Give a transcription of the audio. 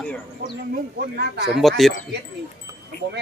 สมบ่ติด